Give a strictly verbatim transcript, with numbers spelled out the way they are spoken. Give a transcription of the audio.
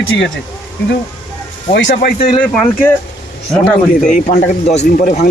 ঠিক আছে, কিন্তু পয়সা পাইতে হলে পানকে মোটা করিতে হবে। এই পানটাকে তো দশ দিন পরে ভাঙলে।